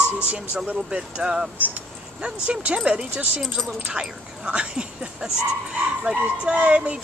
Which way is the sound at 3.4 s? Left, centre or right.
Centre.